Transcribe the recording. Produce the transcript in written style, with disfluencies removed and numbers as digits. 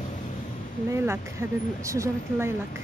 Lilac، هذا شجرة ال lilac.